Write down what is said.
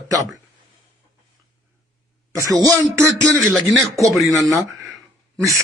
Table. Parce que wo entretenir la Guinée kobri nana.